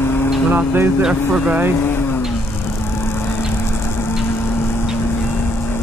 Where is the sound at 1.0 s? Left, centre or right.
Centre.